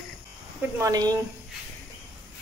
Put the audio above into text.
Good morning.